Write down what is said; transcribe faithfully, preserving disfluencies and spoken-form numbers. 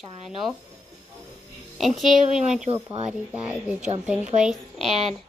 Channel. And today we went to a party that is a jumping place, and.